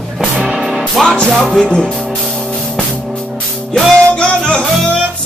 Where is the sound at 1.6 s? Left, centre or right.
Centre.